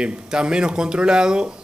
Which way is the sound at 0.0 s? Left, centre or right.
Centre.